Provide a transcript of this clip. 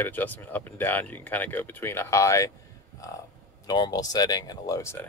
Adjustment up and down, you can kind of go between a high, normal setting and a low setting.